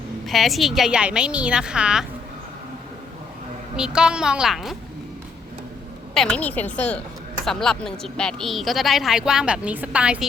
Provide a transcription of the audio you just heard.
แผลฉีกใหญ่ ๆ ไม่มีนะคะ มีกล้องมองหลัง แต่ไม่มีเซ็นเซอร์สำหรับ 1.8e ก็จะได้ท้ายกว้างแบบนี้สไตล์